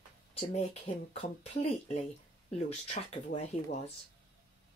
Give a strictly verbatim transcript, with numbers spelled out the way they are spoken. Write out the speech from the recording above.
to make him completely lose track of where he was.